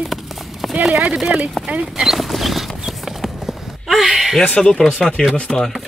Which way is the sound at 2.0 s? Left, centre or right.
Centre.